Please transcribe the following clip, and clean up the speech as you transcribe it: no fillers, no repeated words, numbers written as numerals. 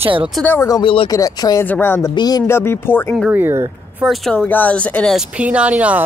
Channel. Today we're going to be looking at trains around the B&W Port in Greer. First train we got is NS P99.